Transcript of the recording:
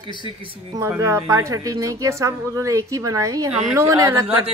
किसी किस्म की मगर पार्टी नहीं किया, सब उन्होंने एक ही बनाई, हम लोगों ने अलग कर।